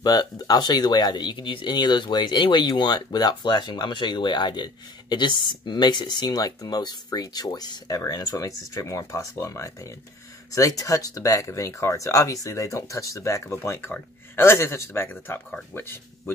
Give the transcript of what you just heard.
But I'll show you the way I did. You can use any of those ways, any way you want without flashing. I'm going to show you the way I did. It just makes it seem like the most free choice ever, and that's what makes this trick more impossible in my opinion. So they touch the back of any card. So obviously they don't touch the back of a blank card. Unless they touch the back of the top card, which would